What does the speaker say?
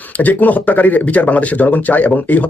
যে কোনো হত্যাকারীর বিচার বাংলাদেশের জনগণ চায় এবং এই।